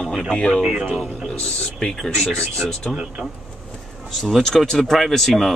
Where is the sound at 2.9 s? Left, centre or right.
Right.